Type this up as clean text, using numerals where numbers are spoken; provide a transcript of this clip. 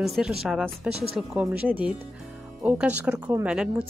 زر الجرس باش يوصلكم الجديد، وكنشكركم على.